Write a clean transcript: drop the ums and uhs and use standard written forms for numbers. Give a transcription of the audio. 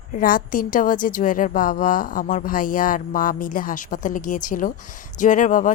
রাত 3টা বাজে জুয়েরার বাবা, আমার ভাইয়া আর মা মিলে হাসপাতালে গিয়েছিল। জুয়েরার বাবা।